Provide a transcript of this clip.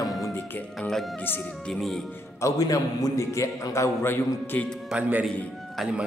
Mun de kɛ an ka geseridennin ye? Aw bɛna mun de kɛ an ka Royaume Kate Palmer ye? Alima.